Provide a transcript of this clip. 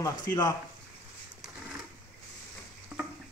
Chwila.